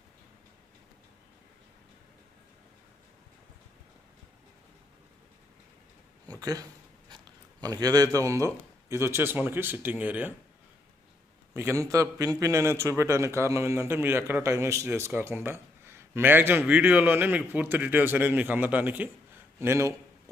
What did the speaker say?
Okay, మనకి ఏదైతే ఉందో ఇది వచ్చేసి మనకి సిట్టింగ్ ఏరియా. మీకు ఎంత పిన్ పిన్ అనేది చూపెట్టడానికి కారణం ఏంటంటే మీరు ఎక్కడ టైం వేస్ట్ చేసుకోకుండా మ్యాక్సిమం వీడియోలోనే మీకు పూర్తి డీటెయిల్స్ అనేది మీకు అందటానికి నేను.